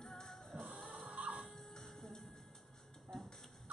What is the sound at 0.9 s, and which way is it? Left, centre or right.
Music, right.